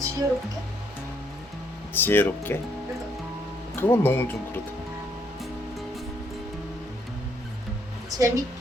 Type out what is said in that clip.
지혜롭게? 지혜롭게? 그건 너무 좀 그렇다. 재밌게.